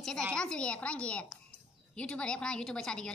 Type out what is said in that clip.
བྱས་ཙང་ཁྱེད་རང་ཚོས་ཀྱི་ཁོ་རང་གི་ཡུ་ཊུབ་པར་རེད། ཁོ་རང་ཡུ་ཊུབ་པར་ཆགས་བསྡད་ཡོད་རེད།